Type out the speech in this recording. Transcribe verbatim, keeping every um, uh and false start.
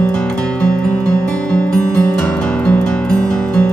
(no speech)